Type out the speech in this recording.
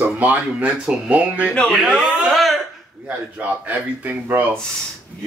A monumental moment. You know it is. Sir. We had to drop everything, bro.